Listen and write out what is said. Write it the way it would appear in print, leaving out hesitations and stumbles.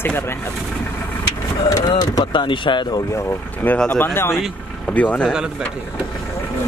कर रहे हैं। पता नहीं, शायद हो गया हो मेरे ख्याल से। बंद है। अभी ऑन है। गलत बैठेगा।